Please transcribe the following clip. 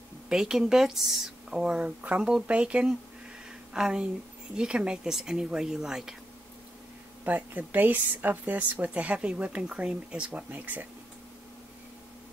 Bacon bits or crumbled bacon. I mean, you can make this any way you like. But the base of this with the heavy whipping cream is what makes it.